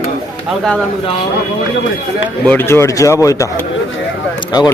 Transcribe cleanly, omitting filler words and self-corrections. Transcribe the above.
മേടിച്ചു മേടിച്ചു. ആ പോയിട്ടാ. ആ.